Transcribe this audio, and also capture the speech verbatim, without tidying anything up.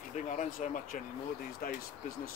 I don't so much anymore these days. Business.